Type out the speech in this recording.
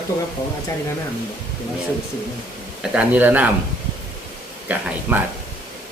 ตรงกับของอาจารย์นิรนามบ่ที่ว่าซื้อมา อาจารย์นิรนาม ก็ให้มา